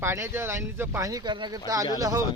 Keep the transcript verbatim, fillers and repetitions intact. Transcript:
पाण्याच्या लाईनीचं पाणी करण्याकरता आलेलो आहोत.